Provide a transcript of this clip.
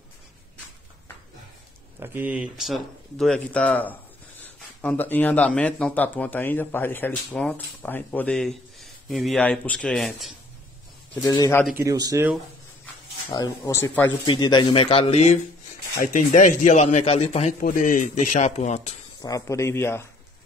Aqui, dois aqui tá em andamento, não tá pronto ainda, para deixar eles prontos, para a gente poder enviar aí para os clientes. Se desejar adquirir o seu, aí você faz o pedido aí no Mercado Livre. Aí tem 10 dias lá no Mercado Livre para a gente poder deixar pronto, para poder enviar.